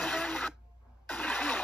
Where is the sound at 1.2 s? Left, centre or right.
Left.